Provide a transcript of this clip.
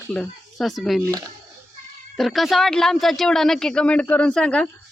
सासूबाईंनी. तर कसा वाटला आमचा चिवडा नक्की कमेंट करून सांगा.